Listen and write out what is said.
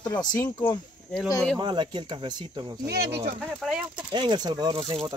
Las 5 es lo normal aquí el cafecito en El Salvador. En El Salvador, no sé en otra.